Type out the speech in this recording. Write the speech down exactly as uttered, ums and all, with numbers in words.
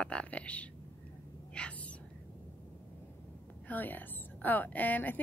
That fish. Yes. Hell yes. Oh, and I think